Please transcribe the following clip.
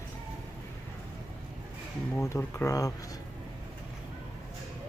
Motorcraft.